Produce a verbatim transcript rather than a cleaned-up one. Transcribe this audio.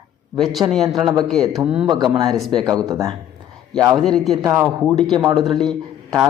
ವೆಚ್ಚ ನಿಯಂತ್ರಣ ಬಗ್ಗೆ ತುಂಬ ಗಮನ ಹರಿಸಬೇಕಾಗುತ್ತದೆ. ಯಾವುದೇ ರೀತಿಯಂತಹ ಹೂಡಿಕೆ ಮಾಡೋದ್ರಲ್ಲಿ.